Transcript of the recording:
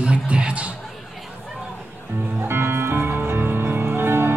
Like that.